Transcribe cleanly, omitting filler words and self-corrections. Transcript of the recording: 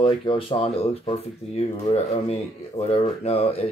Like, oh, Shawn, it looks perfect to you, or whatever. I mean, whatever. No,